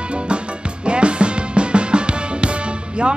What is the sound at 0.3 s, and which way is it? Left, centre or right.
Music, right.